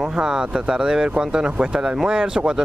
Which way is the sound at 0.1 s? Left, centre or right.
Centre.